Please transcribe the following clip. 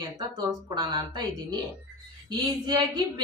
ಅಂತ ತೋರಿಸ್ಕೊಡೋಣ ಅಂತ ಇದ್ದೀನಿ. ಈಸಿಯಾಗಿ.